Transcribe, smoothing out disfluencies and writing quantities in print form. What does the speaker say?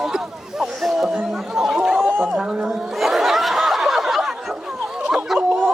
ของใครอะของเขาเนาะ ของกู